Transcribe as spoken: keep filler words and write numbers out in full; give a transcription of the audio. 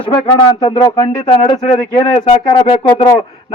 ನಡೆಸ್ಬೇಕಣ್ಣ ಅಂತಂದ್ರು. ಖಂಡಿತ ನಡೆಸ್ರಿ, ಅದಕ್ಕೆ ಏನೇ ಸಹಕಾರ ಬೇಕು ಅಂದ್ರು.